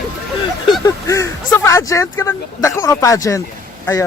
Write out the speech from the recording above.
Sa pageant, kanang dako nga pageant. Ayan.